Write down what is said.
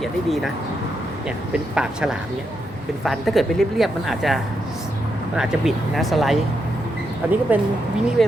อียดได้ดีนะ เนี่ยเป็นปากฉลามเนี่ยเป็นฟันถ้าเกิดเป็นเรียบๆมันอาจจะบิดนะสไลด์ อันนี้ก็เป็นมินิเว